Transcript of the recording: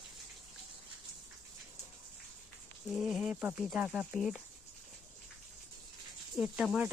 ये है पपीता का पेड़। ये टमाटर।